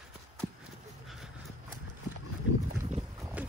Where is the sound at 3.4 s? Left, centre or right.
Centre.